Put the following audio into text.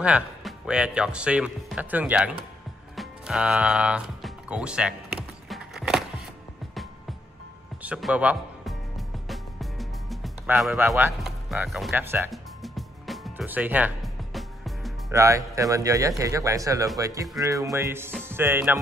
Ha, que chọt sim, sách hướng dẫn, củ sạc Superbox 33W và cộng cáp sạc Tusi ha. Rồi thì mình vừa giới thiệu cho các bạn sơ lược về chiếc Realme C50.